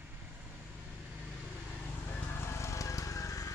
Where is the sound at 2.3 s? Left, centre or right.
Left.